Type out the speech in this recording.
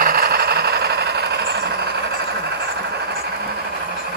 This is your last chance to get this new.